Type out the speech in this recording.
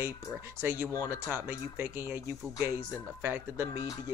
Paper. Say you wanna top me, you faking, yeah, you fugazing. The fact that the media.